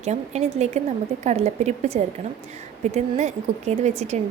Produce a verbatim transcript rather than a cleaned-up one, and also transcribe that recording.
ഇനി ഇതിലേക്ക് നമുക്ക് കടലപ്പരിപ്പ് ചേർക്കണം. അപ്പോൾ ഇതൊന്ന് കുക്ക് ചെയ്ത് വെച്ചിട്ടുണ്ട്.